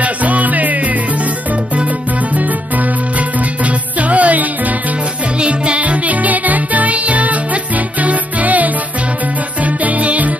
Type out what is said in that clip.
Corazones. Sola, solita me quedando yo, sin tus besos, sin tu aliento.